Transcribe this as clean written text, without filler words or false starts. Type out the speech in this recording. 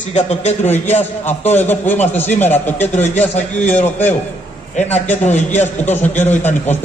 Για το κέντρο υγείας αυτό εδώ που είμαστε σήμερα, το κέντρο υγείας Αγίου Ιεροθέου. Ένα κέντρο υγείας που τόσο καιρό ήταν.